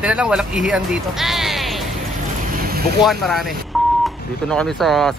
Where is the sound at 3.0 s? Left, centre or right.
Centre.